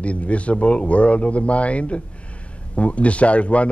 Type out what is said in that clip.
The Invisible World of the Mind. Desires one.